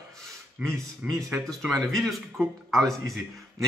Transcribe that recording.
Mies, mies. Hättest du meine Videos geguckt, alles easy.